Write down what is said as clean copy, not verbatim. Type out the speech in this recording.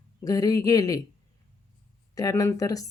घरी गेले. त्यानंतर.